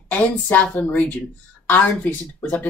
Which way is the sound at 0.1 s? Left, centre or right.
Left.